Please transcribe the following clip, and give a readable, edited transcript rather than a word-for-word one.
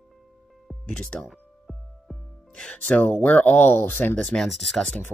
You just don't. So we're all saying this man's disgusting for